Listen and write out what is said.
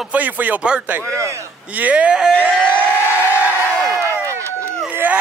For you for your birthday. Yeah! Yeah!